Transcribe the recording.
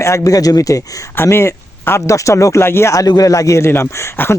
এক বিঘা জমিতে আমি 8-10টা লোক লাগিয়ে আলুগুলো লাগিয়ে নিলাম। এখন।